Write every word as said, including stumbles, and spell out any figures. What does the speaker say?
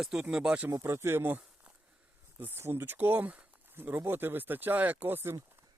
Ось тут ми бачимо, працюємо з фундучком. Роботи вистачає, косим.